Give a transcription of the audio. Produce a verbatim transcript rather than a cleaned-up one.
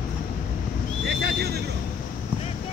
Есть один игрок.